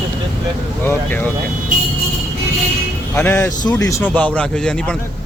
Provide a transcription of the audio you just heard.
Okay, અને શું ડીશનો ભાવ રાખ્યો છે એની પણ?